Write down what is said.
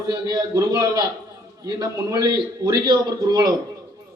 ಗುರುಗಳಲ್ಲ, ಈ ನಮ್ಮ ಮುನವಳ್ಳಿ ಊರಿಗೆ ಒಬ್ಬರು ಗುರುಗಳವರು.